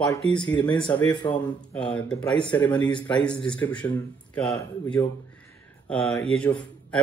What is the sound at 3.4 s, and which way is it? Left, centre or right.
A man's voice, centre.